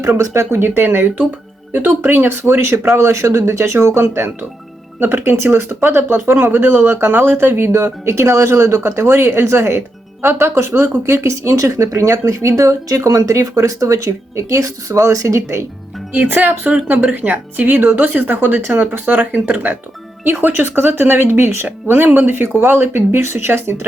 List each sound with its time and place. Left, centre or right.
0.0 s speech: right
16.1 s speech: right